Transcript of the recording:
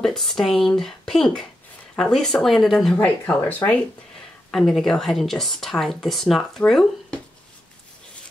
Bit stained pink. At least it landed in the right colors, right? I'm going to go ahead and just tie this knot through.